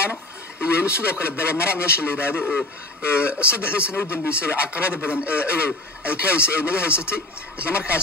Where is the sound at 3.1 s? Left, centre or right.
Left.